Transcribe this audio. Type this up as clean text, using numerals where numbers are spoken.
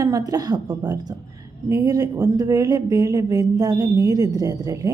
ಮಾತ್ರ ಹಾಕೋಬಾರ್ದು. ನೀರು ಒಂದು ವೇಳೆ ಬೇಳೆ ಬೆಂದಾಗ ನೀರಿದ್ದರೆ ಅದರಲ್ಲಿ.